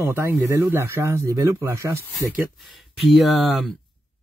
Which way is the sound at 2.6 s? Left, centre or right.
Centre.